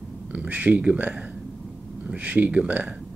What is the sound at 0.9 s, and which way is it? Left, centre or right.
Speech, right.